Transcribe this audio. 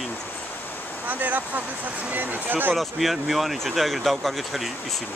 მანდე აფხაზეთსაც მიენიჭა და სულ ყველას მივანიჭეთ და ეგრე დავკარგეთ ხელი ისინი.